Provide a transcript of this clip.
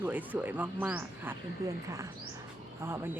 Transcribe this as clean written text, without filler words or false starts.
สวยๆมากๆค่ะเพื่อนๆค่ะ บรรย